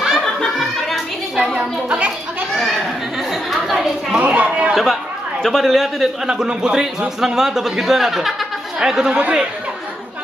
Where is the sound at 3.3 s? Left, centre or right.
Centre.